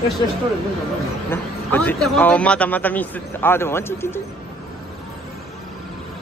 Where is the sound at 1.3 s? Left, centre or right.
Centre.